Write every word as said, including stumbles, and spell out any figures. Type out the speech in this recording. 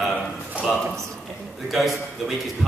Um, but the ghost, the week is.